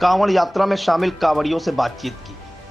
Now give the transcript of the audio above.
कांवड़ यात्रा में शामिल कांवड़ियों से बातचीत की।